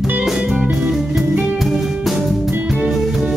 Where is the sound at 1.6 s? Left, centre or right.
Centre.